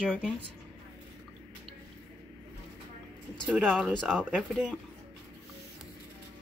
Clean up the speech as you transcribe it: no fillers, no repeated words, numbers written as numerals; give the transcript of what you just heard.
Jergens. $2 off Efferdent.